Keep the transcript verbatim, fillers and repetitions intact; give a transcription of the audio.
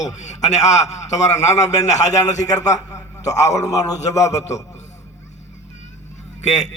અને આ તમારા નાના બેનને હાજા નથી કરતા? તો આવડમાંનો જવાબ હતો કે.